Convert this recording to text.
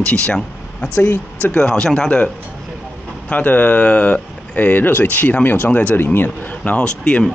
气箱。啊，这个好像它的热水器它没有装在这里面，然后电。